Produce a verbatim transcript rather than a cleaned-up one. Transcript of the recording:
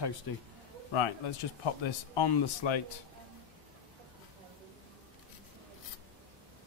Toasty. Right, let's just pop this on the slate.